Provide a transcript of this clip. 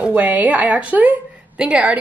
Way. I actually think I already